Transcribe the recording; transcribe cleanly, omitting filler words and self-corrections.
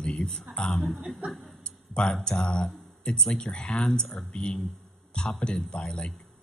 Leave. But it's like your hands are being puppeted by like